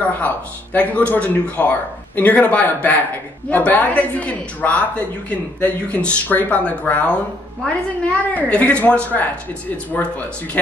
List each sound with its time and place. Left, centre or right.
0.7 s a woman's voice: centre